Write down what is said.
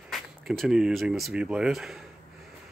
Continue using this V-blade.